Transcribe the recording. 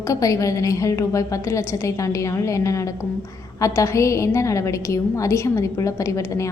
ரொக்க பரிவர்த்தனைகள் ரூபாய் 10 லட்சத்தை தாண்டினால் என்ன நடக்கும்? அத்தகைய எந்த நடவடிக்கையும் அதிக மதிப்புள்ள பரிவர்த்தனை.